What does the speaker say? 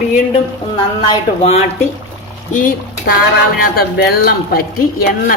വീണ്ടും നന്നായിട്ട് വാട്ടി ഈ താറാവിനകത്ത് വെള്ളം പറ്റി എണ്ണ.